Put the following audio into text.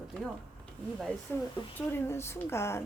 이 말씀을 읊조리는 순간.